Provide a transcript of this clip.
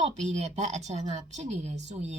ပေးတဲ့ဘက်အခြမ်းကဖြစ်နေတယ်ဆိုရင်။